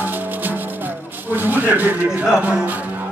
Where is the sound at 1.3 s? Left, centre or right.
Right.